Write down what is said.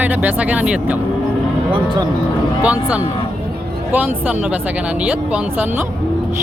এটা বেচা কেনা নিয়ত কেমন? 55। 55। 55 বেচা কেনা নিয়ত, 55।